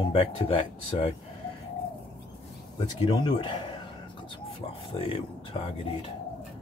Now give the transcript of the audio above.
Back to that, so let's get onto it. Got some fluff there, we'll target it.